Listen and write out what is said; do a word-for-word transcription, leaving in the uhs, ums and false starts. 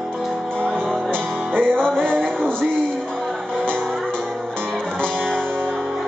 E va bene così.